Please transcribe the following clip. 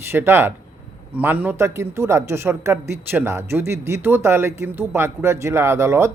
সেটার মান্যতা কিন্তু রাজ্য সরকার দিচ্ছে না। যদি দিত তাহলে কিন্তু বাঁকুড়া জেলা আদালত।